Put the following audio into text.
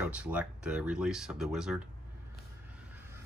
Select the release of the wizard.